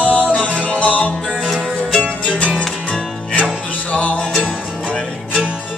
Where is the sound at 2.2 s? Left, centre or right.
Left.